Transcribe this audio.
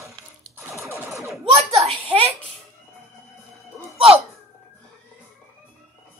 What the heck? Whoa!